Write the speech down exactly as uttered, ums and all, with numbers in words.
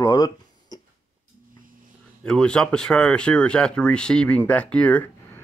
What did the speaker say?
Flooded. It was up as far as here as after receiving back here.